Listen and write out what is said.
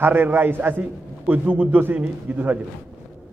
Harreerraayis asii hedduu guddoo siimi jidduu isaa jira.